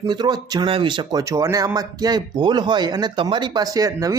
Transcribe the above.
મિત્રો જણાવી શકો છો. અને આમાં ક્યાંય ભૂલ હોય અને તમારી પાસે નવી